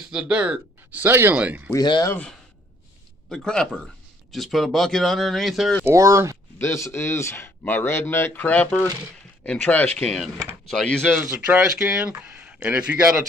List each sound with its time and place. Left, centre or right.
0.0 s speech: centre
1.0 s speech: right
1.8 s speech: left
3.3 s speech: centre
5.9 s speech: right
6.6 s speech: left; by 10.0 s centre
10.0 s speech: centre
11.2 s speech: centre